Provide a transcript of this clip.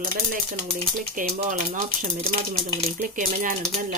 ബെല്ലൈക്കണും കൂടി ക്ലിക്ക് ചെയ്യുമ്പോൾ ഓളെന്ന ഓപ്ഷൻ വരും. അതും കൂടി ക്ലിക്ക് ചെയ്യുമ്പോൾ ഞാനിടുന്ന എല്ലാ